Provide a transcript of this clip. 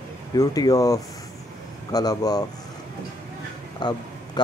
Beauty of Kalabagh. अब।